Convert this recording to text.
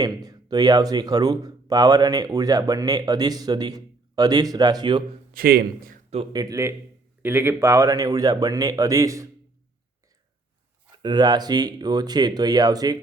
તો એ આવશે ખરું. પાવર અને ઉર્જા બંને અદિશ રાશિઓ છે. તો એટલે કે પાવર અને ઉર્જા બંને અદિશ રાશિઓ છે, તો એ આવશે.